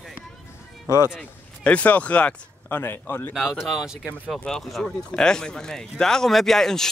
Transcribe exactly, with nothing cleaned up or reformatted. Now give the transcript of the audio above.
Wat? Heeft vel geraakt? Oh nee. Oh, nou trouwens, ik heb mijn velg wel geraakt. Echt? Kom even mee. Daarom heb jij een